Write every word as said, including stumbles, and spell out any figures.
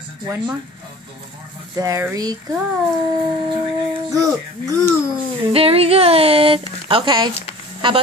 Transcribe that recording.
One more. Very good. Good. Good. Very good. Okay. How about